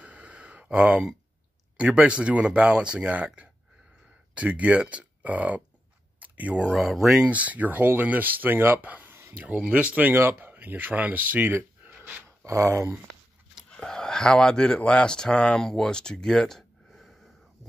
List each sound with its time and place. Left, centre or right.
0.0 s gasp: right
1.8 s speech: centre
6.1 s a sound: right
6.7 s speech: centre
7.2 s speech: right
8.8 s a sound: right
9.6 s speech: right
10.1 s speech: right
10.5 s speech: right
12.4 s speech: right
13.7 s speech: centre